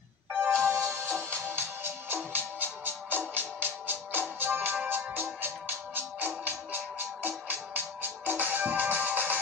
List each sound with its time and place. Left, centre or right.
0.3 s music: right